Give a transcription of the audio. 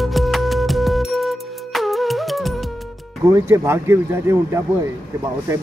गोंयचे भाग्य विधाते म्हणटा पळय ते बाबासाहेब.